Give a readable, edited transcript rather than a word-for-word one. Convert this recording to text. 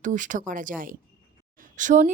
তুষ্ট করা যায়। শনি।